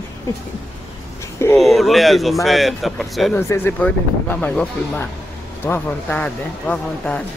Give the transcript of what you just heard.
Oh, lê as ofertas, parceiro. Eu não sei se podem filmar, mas vou filmar. Estou à vontade, hein? Estou à vontade.